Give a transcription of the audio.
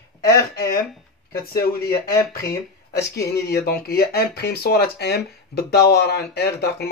RM كتساوي ليا M prime. اش كيعني ليا؟ Donc هي M prime صورة M بالدوران R داخل.